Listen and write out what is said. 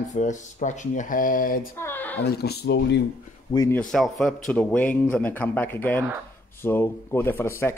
First, stretching your head, and then you can slowly wean yourself up to the wings and then come back again. So go there for the second.